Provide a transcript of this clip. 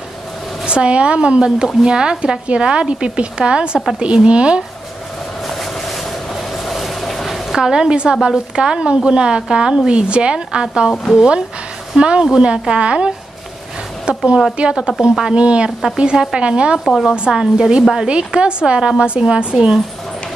Saya membentuknya kira-kira dipipihkan seperti ini. Kalian bisa balutkan menggunakan wijen ataupun menggunakan tepung roti atau tepung panir. Tapi saya pengennya polosan, jadi balik ke selera masing-masing.